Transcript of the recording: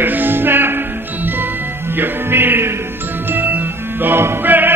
Snap, you fizz, the